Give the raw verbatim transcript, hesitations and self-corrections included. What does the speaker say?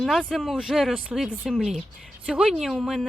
На зиму вже росли в землі. Сьогодні у мене